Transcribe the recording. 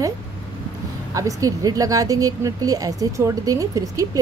है। अब इसकी लिड लगा देंगे 1 मिनट के लिए, ऐसे ही छोड़ देंगे। फिर इसकी प्लेट।